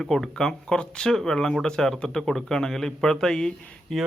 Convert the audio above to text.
കൊടുക്കാം. കുറച്ച് വെള്ളം കൂടെ ചേർത്തിട്ട് കൊടുക്കുകയാണെങ്കിൽ ഇപ്പോഴത്തെ ഈ